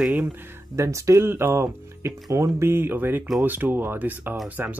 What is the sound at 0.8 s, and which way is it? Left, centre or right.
Speech, right.